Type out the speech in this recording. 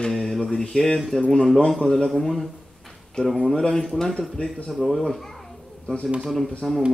Los dirigentes, algunos loncos de la comuna, pero como no era vinculante, el proyecto se aprobó igual. Entonces nosotros empezamos.